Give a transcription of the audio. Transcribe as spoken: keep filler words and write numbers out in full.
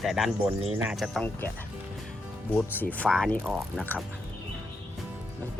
แต่ด้านบนนี้น่าจะต้องแกะ บูชสีฟ้านี้ออกนะครับ ไม่